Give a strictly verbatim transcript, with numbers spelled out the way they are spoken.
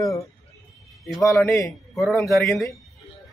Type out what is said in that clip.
ఇవ్వాలని కోరడం జరిగింది.